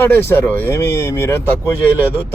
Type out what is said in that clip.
ఆడేశారు, ఏమి మీరేం తక్కువ చేయలేదు.